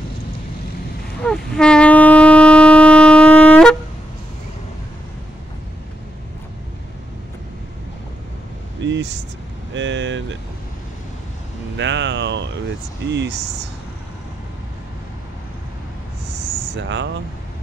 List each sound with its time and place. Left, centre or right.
1.2 s shofar: centre
8.8 s vehicle: right
11.7 s vehicle: right
13.1 s speech: right
16.7 s air conditioning: right